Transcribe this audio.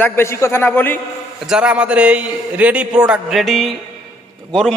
যাক, বেশি কথা না বলি, যারা আমাদের এই ready product, ready গরু।